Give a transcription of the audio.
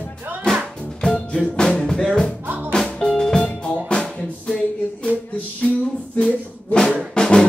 Just grin and bear it. All I can say is if the shoe fits, wear it.